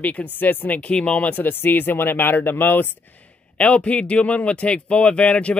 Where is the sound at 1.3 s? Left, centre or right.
Left.